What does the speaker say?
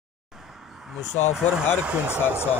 Musofir har kun sarson.